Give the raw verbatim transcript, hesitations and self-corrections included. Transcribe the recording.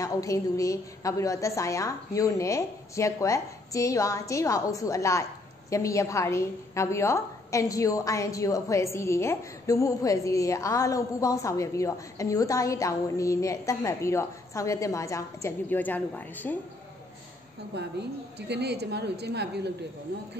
အုပ်ထိန်းသူတွေ နောက်ပြီးတော့ သက်ဆိုင်ရာမြို့နယ် ရပ်ကွက် ကျေးရွာ ကျေးရွာအုပ်စုအလိုက် ရပ်မိရပ်ဖတွေ နောက်ပြီးတော့ N G O I N G O အဖွဲ့အစည်းတွေရဲ့ လူမှုအဖွဲ့အစည်းတွေရဲ့ အားလုံးပူးပေါင်းဆောင်ရွက်ပြီးတော့ အမျိုးသားရေးတာဝန်အနေနဲ့သတ်မှတ်ပြီးတော့ ဆောင်ရွက်သင့်ပါကြောင်း အကြံပြုပြောကြားလိုပါတယ်ရှင်။ ဟုတ်ပါပြီ။ ဒီကနေ့ကျမတို့ကျင်းပပြုလုပ်တယ်ပေါ့နော်။